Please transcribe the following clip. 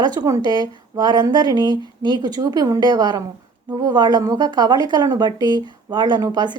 తలచుకుంటే వారందరినీ నీకు చూపి ఉండేవారము. నువ్వు వాళ్ళ ముఖ కవళికలను బట్టి వాళ్ళను పసి.